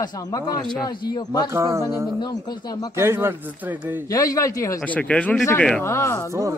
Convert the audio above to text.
آسان مکان۔ یہِ حظ یہِ پَرُس پٮ۪ٹھ بَنٲومٕتۍ نوٚم کٔژ تام مکان۔ کیجوَلٹی زٕ ترٛےٚ گٔے۔ کیجوَلٹی حظ۔ اچھا، کیجوَلٹی تہِ گٔیا؟ آ۔